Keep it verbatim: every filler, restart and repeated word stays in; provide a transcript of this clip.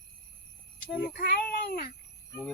तुम्ही खाल्लंय ना. मग.